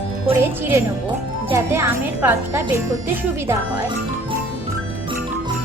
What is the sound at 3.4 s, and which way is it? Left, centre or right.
Speech, centre.